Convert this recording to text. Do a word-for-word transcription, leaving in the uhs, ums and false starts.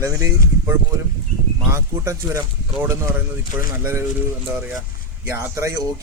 നിലവിൽ ഇപ്പോൾ പോലും മാക്കൂട്ടം ചുരം റോഡെന്ന് പറയുന്നത് ഇപ്പോഴും നല്ല ഒരു എന്താ പറയുക, യാത്ര യോഗ്യ.